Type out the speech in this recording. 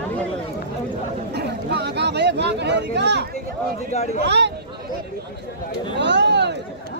कौन सी गाड़ी?